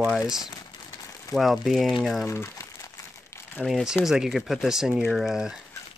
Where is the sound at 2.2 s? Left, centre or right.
Left.